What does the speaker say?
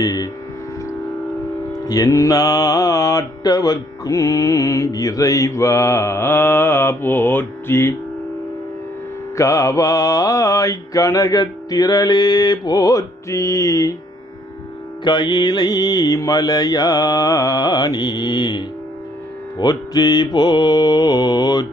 எந்நாட்டவர்க்கும் இறைவா போற்றி. காவாய் கனகத்திரளே போற்றி. கயிலை மலையானே போற்றி போற்றி.